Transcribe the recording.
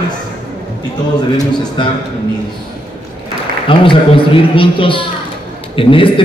Y todos debemos estar unidos. Vamos a construir juntos en este